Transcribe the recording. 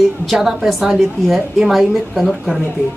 ज़्यादा पैसा लेती है EMI में कन्वर्ट करने पे।